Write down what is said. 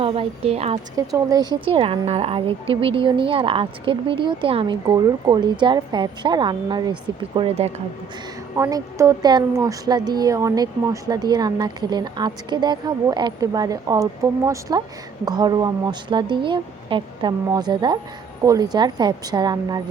সবাইকে আজকে চলে এসেছি রান্নার আরেকটি ভিডিও নিয়ে। আর আজকের ভিডিওতে আমি গরুর কলিজার ফ্যাপসা রান্নার রেসিপি করে দেখাবো। অনেক তো তেল মশলা দিয়ে, অনেক মশলা দিয়ে রান্না খেলেন, আজকে দেখাবো একেবারে অল্প মশলা, ঘরোয়া মশলা দিয়ে একটা মজাদার কলিজার ফ্যাপসা রান্নার।